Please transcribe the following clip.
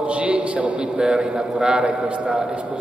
Oggi siamo qui per inaugurare questa esposizione.